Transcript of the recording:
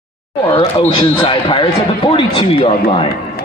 For Oceanside Pirates at the 42-yard line.